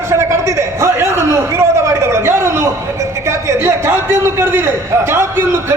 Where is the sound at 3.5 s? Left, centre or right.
Right.